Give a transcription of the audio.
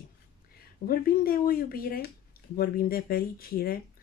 Vorbim de o iubire, vorbim de fericire.